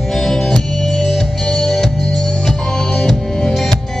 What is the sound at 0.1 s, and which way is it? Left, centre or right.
Music, centre.